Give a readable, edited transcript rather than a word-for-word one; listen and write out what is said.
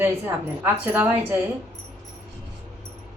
द्यायचं आहे आपल्याला. अक्षदा व्हायचं आहे.